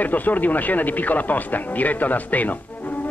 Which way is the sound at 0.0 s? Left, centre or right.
Left.